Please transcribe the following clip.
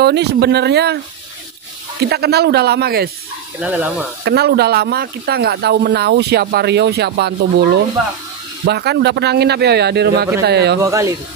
Ini sebenarnya kita kenal udah lama guys. Kenal udah lama. Kenal udah lama, kita nggak tahu menahu siapa Rio, siapa Antobolo. Bahkan udah pernah nginap ya di rumah kita ya. Dua kali.